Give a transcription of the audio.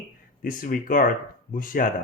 Disregard, 무시하다.